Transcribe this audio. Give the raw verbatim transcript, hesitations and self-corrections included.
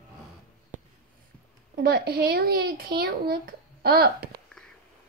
But Haley, I can't look up.